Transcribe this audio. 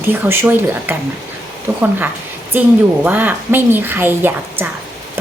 ที่เขาช่วยเหลือกันน่ะทุกคนค่ะ จริงอยู่ว่าไม่มีใครอยากจะ